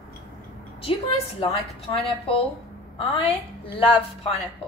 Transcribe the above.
Do you guys like pineapple? I love pineapple.